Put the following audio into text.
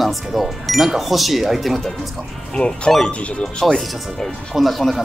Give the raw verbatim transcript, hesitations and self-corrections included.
なんですけど、なんか欲しいアイテムってありますか？もう可愛い T シャツが欲しい。可愛い T シャツ。こんなこんな感じ。